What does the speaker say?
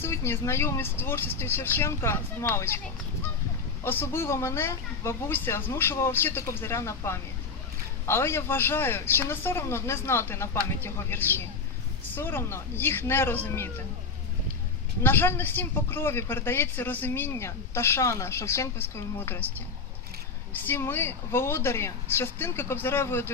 Присутні знайомі з творчістю Шевченка змалечку. Особливо мене бабуся змушувала вчити Кобзаря на пам'ять. Але я вважаю, що не соромно не знати на пам'ять його вірші. Соромно їх не розуміти. На жаль, не всім по крові передається розуміння та шана шевченківської мудрості. Всі ми, володарі частинки Кобзаревої.